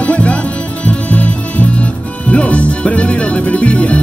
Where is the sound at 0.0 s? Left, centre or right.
Left.